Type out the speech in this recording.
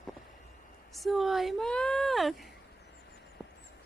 สวยมาก